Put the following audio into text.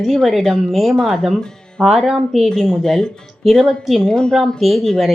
வருடம் மே மாதம் 6ஆம் தேதி முதல் 23ஆம் தேதி வரை.